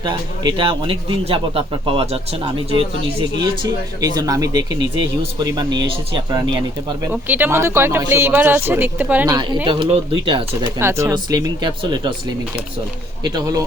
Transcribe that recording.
এটা অনেক দিন যাবত আপনার পাওয়া যাচ্ছে না। আমি যেহেতু নিজে গিয়েছি এই জন্য আমি দেখে নিজে হিউজ পরিমাণ নিয়ে এসেছি, আপনারা নিয়ে নিতে পারবেন। ওকে, এটার মধ্যে কয়েকটা ফ্লেভার আছে, দেখতে পারেন এখানে। এটা হলো দুইটা আছে দেখেন, এটা হলো স্লিমিং ক্যাপসুল, এটা স্লিমিং ক্যাপসুল, এটা হলো।